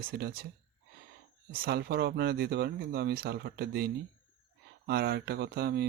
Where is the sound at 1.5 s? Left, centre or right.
Right.